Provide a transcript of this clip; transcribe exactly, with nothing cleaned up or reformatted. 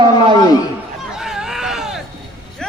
ఉన్నాయి.